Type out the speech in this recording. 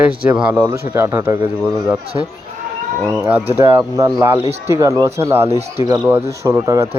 যে ভালো আলু সেটা 18 টাকা কেজি পর্যন্ত যাচ্ছে। আর যেটা আপনার লাল স্টিক আলু আছে, লাল স্টিক আলু আছে 16 টাকা থেকে।